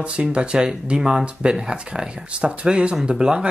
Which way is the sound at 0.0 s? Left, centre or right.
Right.